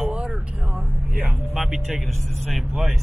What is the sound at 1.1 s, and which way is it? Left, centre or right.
Speech, centre.